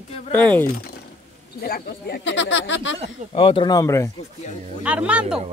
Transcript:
Pey. De la costilla quebrada. Otro nombre. Armando.